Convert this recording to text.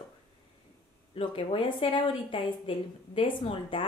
Lo que voy a hacer ahorita es desmoldar.